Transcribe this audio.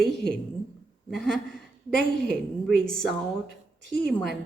ได้เห็นนะคะได้เห็น result ที่มัน